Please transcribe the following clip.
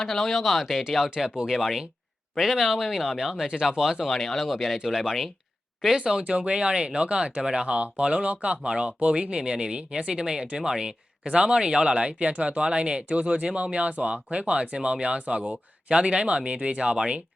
နှလုံးရောဂါတဲ့တယောက်ထက်ပိုခဲ့ပါတယ်။ပရိသတ်များအားလုံးမင်္ဂလာများမန်ချက်စတာဖော်ဆုံကနေအားလုံးကိုပြန်လည်ကြိုလိုက်ပါတယ်။တွေးဆုံကြုံကွဲရတဲ့လောကဓမ္မတာဟာဘောလုံးလောကမှာတော့ပိုပြီးလျင်မြန်နေပြီးမျက်စိတမိတ်အတွင်းမှာတင်ကစားမတွေရောက်လာလိုက်ပြန်ထွက်သွားလိုက်နဲ့ကြိုဆိုခြင်းပေါင်းများစွာခွဲခွာခြင်းပေါင်းများစွာကိုရာသီတိုင်းမှာမြင်တွေ့ကြပါပါတယ်။